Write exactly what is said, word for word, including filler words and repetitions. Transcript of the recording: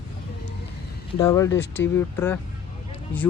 Double distributor.